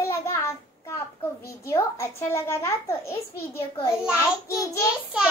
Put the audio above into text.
लगा आपको वीडियो अच्छा लगा ना, तो इस वीडियो को लाइक कीजिए।